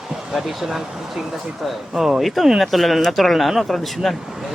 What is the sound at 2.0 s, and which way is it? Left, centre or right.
Speech, centre.